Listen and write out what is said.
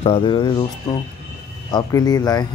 राधे राधे दोस्तों, आपके लिए लाए हैं।